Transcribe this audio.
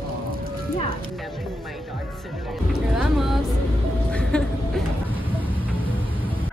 Yeah. My dog. Here vamos.